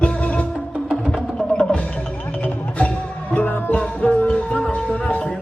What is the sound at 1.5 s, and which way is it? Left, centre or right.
Music, left.